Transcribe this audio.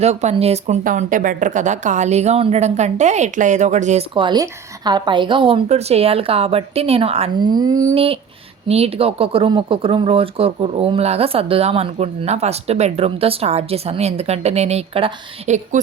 ఒక పని చేసుకుంటా ఉంటే బెటర్ కదా, ఖాళీగా ఉండడం కంటే ఇట్లా ఏదో ఒకటి చేసుకోవాలి. పైగా హోమ్ టూర్ చేయాలి కాబట్టి నేను అన్నీ నీట్గా ఒక్కొక్క రూమ్ ఒక్కొక్క రూమ్ రోజుకొక రూమ్ లాగా సర్దుదాం అనుకుంటున్నా. ఫస్ట్ బెడ్రూమ్తో స్టార్ట్ చేశాను, ఎందుకంటే నేను ఇక్కడ ఎక్కువ.